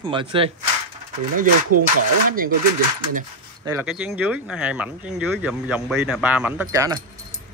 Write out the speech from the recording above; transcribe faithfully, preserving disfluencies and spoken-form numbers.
em xê thì nó vô khuôn khổ hết nha cô chú anh chị. Đây nè, đây là cái chén dưới, nó hai mảnh chén dưới dòng dòng bi nè, ba mảnh tất cả nè.